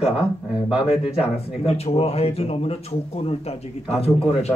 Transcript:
예, 마음에 들지 않았으니까. 근데 좋아해도 너무나 조건을 따지기 때문에. 아, 조건을.